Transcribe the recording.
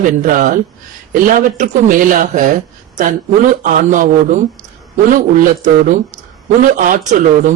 என்னவென்றால், எல்லாவற்றுக்கும் மேலாக தன் முழு ஆன்மாவோடும் முழு உள்ளத்தோடும் முழு ஆற்றலோடும்.